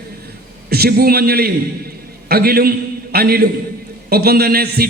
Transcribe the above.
ഷിബു മഞ്ഞളിയും അഖിലും അനിലും, ഒപ്പം തന്നെ സി.